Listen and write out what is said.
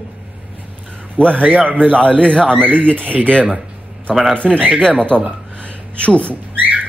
وهيعمل عليها عملية حجامة. طبعا عارفين الحجامة طبعا. شوفوا.